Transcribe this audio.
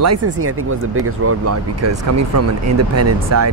Licensing, I think, was the biggest roadblock because coming from an independent side,